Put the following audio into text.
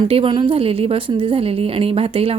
आमटी बनवून झालेली, बासुंदी झालेली आणि भातही लावून.